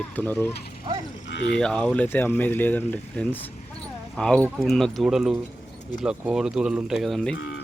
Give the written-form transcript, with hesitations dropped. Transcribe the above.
చెప్తున్నారు. ఈ ఆవులైతే అమ్మేది లేదండి ఫ్రెండ్స్. ఆవుకు ఉన్న దూడలు ఇట్లా కోడి దూడలు ఉంటాయి కదండి.